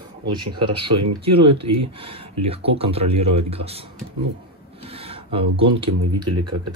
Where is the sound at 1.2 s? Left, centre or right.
Right.